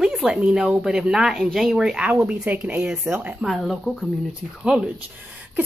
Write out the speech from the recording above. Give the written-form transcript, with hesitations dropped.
Please let me know. But if not, in January, I will be taking ASL at my local community college.